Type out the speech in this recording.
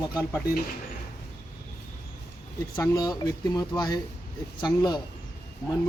वकाल पाटील एक चांगलं व्यक्तिमत्व आहे, एक चांगलं मन.